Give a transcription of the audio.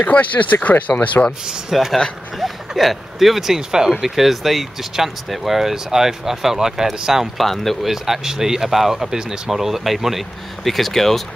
The questions to Chris on this one. Yeah, the other teams fell because they just chanced it, whereas I felt like I had a sound plan that was actually about a business model that made money, because girls